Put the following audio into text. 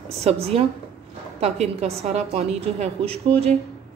सब्ज़ियाँ, ताकि इनका सारा पानी जो है खुश्क हो जाए।